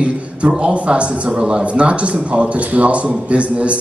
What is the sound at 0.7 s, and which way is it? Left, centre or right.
A man's voice, right.